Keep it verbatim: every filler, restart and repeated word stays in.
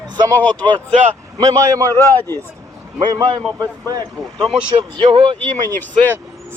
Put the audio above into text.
Самого Творця ми маємо радість, ми маємо безпеку, тому що в Його імені все.